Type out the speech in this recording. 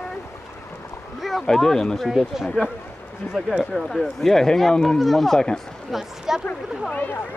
I did, unless you ditched me. Yeah. She's like, yeah, sure, I'll do it. Yeah, hang on 1 second. Step over the hose.